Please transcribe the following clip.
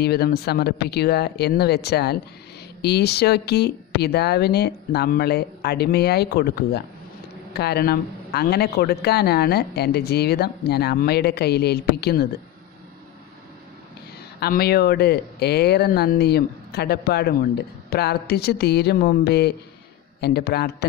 ജീവിതം സമർപ്പിക്കുക എന്ന് വെച്ചാൽ ഈശോയ്ക്ക്, പിതാവിന് നമ്മളെ അടിമയായി കൊടുക്കുക. കാരണം അങ്ങനെ കൊടുക്കാനാണ് എന്റെ ജീവിതം ഞാൻ അമ്മയുടെ കയ്യിൽ ഏൽപ്പിക്കുന്നത്. അമ്മയോട് ഏറെ നന്ദിയും കടപ്പാടുമുണ്ട്. പ്രാർത്ഥിച്ചു തീരും മുമ്പേ എന്റെ പ്രാർത്ഥന.